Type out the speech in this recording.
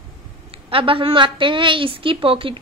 अब हम आते हैं इसकी पॉकेट।